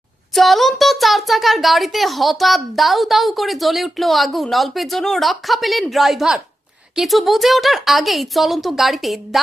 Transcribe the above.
চলন্ত চার চাকার গাড়িতে হঠাৎ দাউ দাউ করে জ্বলে উঠল আগুন। অল্পের জন্য রক্ষা পেলেন ড্রাইভার। কিছু বুঝে ওঠার আগেই চলন্ত গাড়িতে।